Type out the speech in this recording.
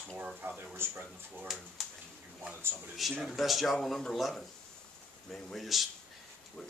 More of how they were spreading the floor, and you wanted somebody to. She did the best job on number 11. I mean, we.